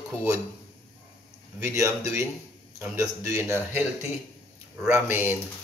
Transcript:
Code video I'm doing. I'm just doing a healthy ramen.